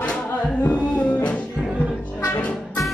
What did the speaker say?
Hoochie coocher.